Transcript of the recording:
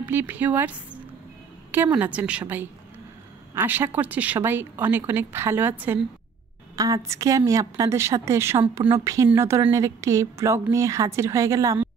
Viewers, কেমন আছেন সবাই? আশা করছি সবাই অনেক অনেক ভালো আছেন। আজকে আমি আপনাদের সাথে সম্পূর্ণ ভিন্ন ধরনের একটি ব্লগ নিয়ে হাজির হয়ে গেলাম।